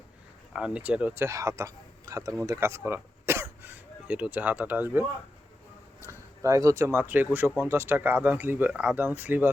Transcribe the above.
আর নিচে এটা হচ্ছে হাতা, হাতার মধ্যে কাজ করা, এটা হচ্ছে হাতাটা আসবে। প্রাইস হচ্ছে মাত্র 2150 টাকা। আদান স্লিভ।